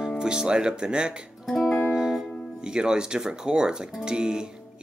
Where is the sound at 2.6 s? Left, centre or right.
Centre.